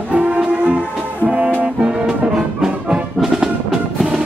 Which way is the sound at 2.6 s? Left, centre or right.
Centre.